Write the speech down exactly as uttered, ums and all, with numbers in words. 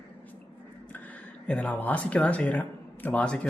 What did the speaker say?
இதை நான் வாசிக்க தான் செய்கிறேன். வாசிக்க.